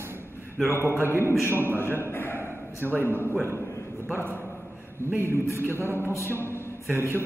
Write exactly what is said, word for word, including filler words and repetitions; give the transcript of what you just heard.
العقوق كاين مش chantage سي ضايما والو دبرت ما يلو تفكي دار pension تهلك.